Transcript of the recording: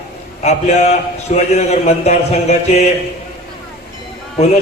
आपल्या शिवाजीनगर मतदारसंघाचे.